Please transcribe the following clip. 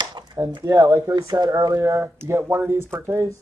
And yeah, like we said earlier, you get one of these per case.